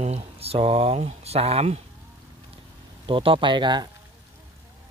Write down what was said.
สอง สาม ตัวต่อไปก็